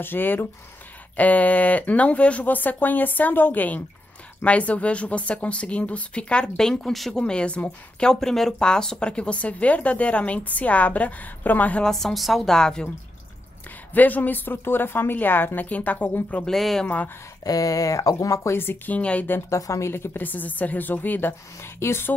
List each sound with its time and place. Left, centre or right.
0.0 s speech: left
1.1 s a woman's voice: left
2.4 s a woman's voice: left; by 6.9 s centre
6.9 s a woman's voice: centre
7.2 s a woman's voice: left
11.8 s a woman's voice: centre
12.4 s speech: centre
13.9 s speech: left
15.6 s a woman's voice: left
16.4 s speech: centre
16.8 s a woman's voice: left
18.5 s speech: left
18.9 s a woman's voice: left
20.2 s a woman's voice: left